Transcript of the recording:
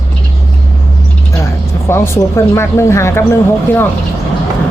เจ้าของสูตรเพิ่นมัก15กับ16พี่น้อง